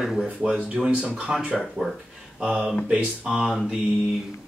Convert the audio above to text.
With was doing some contract work based on the